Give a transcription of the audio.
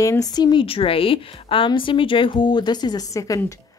Then Simi Dre, who this is a second